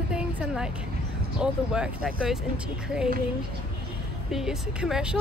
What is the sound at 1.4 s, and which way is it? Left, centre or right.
Speech, centre.